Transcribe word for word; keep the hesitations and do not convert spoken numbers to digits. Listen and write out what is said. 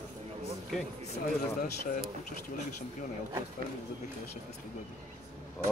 Okay. Samo zvezdaša je učešće u Ligi šampiona, je li to ostvarljivo za dve hiljade šesnaestu godinu?